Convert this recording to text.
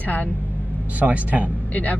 10. Size 10. In